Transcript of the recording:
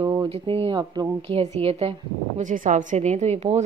जितनी आप लोगों की हैसियत है उस हिसाब से दें। तो ये बहुत।